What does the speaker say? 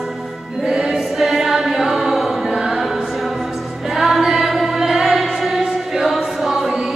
By w swe ramiona wziąć, ranę uleczyć krwią swoich.